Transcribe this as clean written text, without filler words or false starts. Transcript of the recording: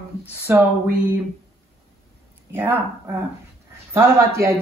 So we, thought about the idea.